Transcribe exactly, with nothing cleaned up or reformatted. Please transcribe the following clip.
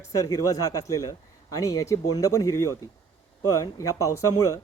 Sir हिरवं झाक असलेलं आणि याची बोंड पण हिरवी होती, पण ह्या पावसामुळं.